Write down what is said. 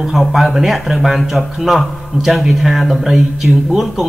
ហោប៉ៅម្នាក់ត្រូវបានជាប់ខ្នោះ។ អញ្ចឹងគេថាដំរីជើង4គង់។